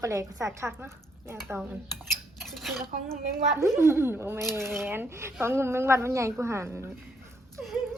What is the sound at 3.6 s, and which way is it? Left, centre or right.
Speech, centre.